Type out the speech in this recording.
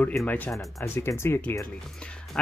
In my channel, as you can see it clearly.